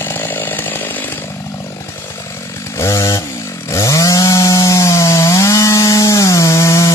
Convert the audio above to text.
(no speech)